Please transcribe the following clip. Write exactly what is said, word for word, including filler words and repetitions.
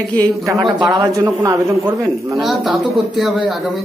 কি এই টাকাটা বাড়াবার জন্য কোনো আবেদন করবেন? মানে হ্যাঁ, তা তো করতে হবে আগামী।